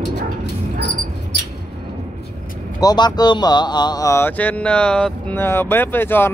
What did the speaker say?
Có bát cơm ở trên bếp ấy cho ăn.